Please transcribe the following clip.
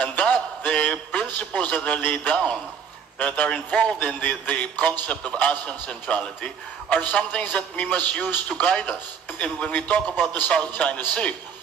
And that the principles that are laid down, that are involved in the concept of ASEAN centrality, are some things that we must use to guide us. And when we talk about the South China Sea,